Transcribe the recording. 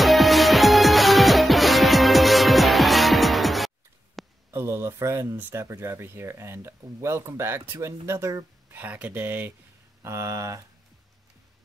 Alola friends, Dapper Drabber here, and welcome back to another Pack-A-Day.